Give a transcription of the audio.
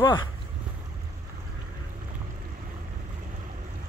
Va.